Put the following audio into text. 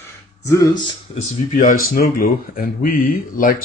This is VPI Snowglow, and we like